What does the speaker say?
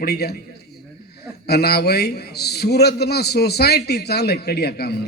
પડી જાય. અને આ વય સુરતમાં સોસાયટી ચાલે કડિયા કામની.